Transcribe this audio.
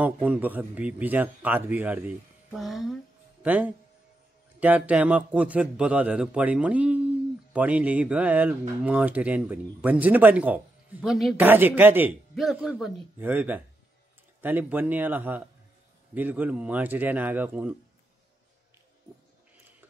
कुन बिजा काट बिगाड्दी। त्या टाइममा को थियो बता धनु पढी मणि पढी लेखी भयो एल मास्टरियन बनी भन्छ नि बनी को बनी कादे कादे बिल्कुल बनी है बा ताले बन्ने वाला हा बिल्कुल मास्टरियन आगा कुन।